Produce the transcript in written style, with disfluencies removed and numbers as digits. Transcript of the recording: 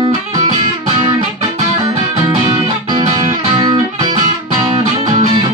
(no speech)